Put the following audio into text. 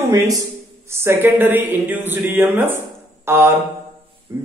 Means secondary induced EMF or